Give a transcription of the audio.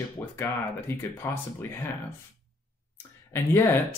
With God that he could possibly have. And yet,